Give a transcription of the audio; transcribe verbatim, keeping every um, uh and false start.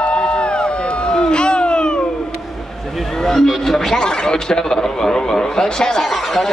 Coachella. Coachella.